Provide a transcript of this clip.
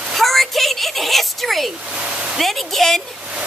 Hurricane in history. Then again,